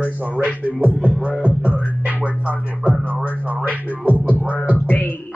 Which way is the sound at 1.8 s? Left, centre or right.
Right.